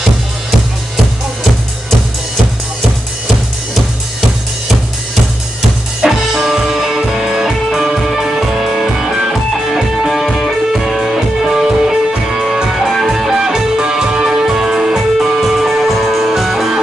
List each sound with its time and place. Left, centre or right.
5.6 s music: centre
9.1 s music: centre
9.8 s music: centre